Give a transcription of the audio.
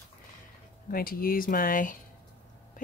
I'm going to use my